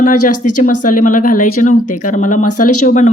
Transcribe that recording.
जास्तीचे मसाले मला घालायचे नव्हते, कारण मला मसाले शेव.